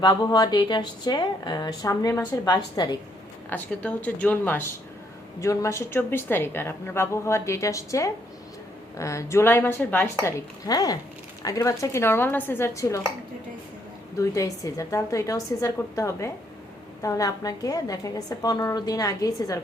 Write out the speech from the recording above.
বাবু হওয়ার ডেট আসছে সামনের মাসের 22 তারিখ। আজকে তো হচ্ছে জুন মাস, জুন মাসের 24 তারিখ, আর আপনার বাবু হওয়ার ডেট আসছে জুলাই মাসের 22 তারিখ। হ্যাঁ, আগের বাচ্চা কি নর্মাল না সিজার ছিল? দুইটাই সিজার। তাহলে তো এটাও সিজার করতে হবে। তাহলে আপনাকে দেখা গেছে 15 দিন আগেই সিজার।